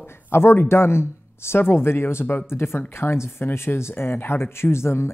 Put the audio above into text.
I've already done several videos about the different kinds of finishes and how to choose them.